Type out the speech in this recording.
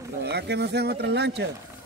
¿Verdad que no sean otras lanchas?